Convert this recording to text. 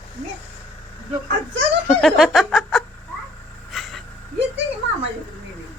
मी येते की मामाच्याकडे मी बी.